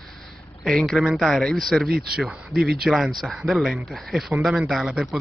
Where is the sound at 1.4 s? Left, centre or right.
Centre.